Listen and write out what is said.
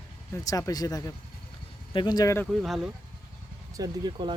চাপ এসে থাকে। দেখুন জায়গাটা খুবই ভালো, চারদিকে কলা।